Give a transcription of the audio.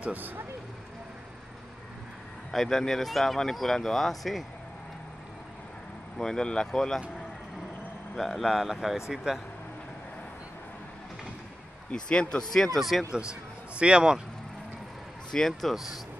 Ahí Daniel está manipulando. Ah, sí. Moviéndole la cola, la cabecita. Y cientos, cientos, cientos. Sí, amor. Cientos.